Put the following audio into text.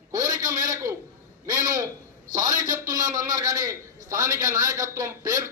కోరిక మేరకు నేను సారీ చెప్తున్నాను అన్నారు. కానీ స్థానిక నాయకత్వం పేరు.